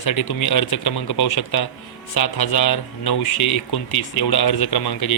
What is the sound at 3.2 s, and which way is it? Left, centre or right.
Speech, left.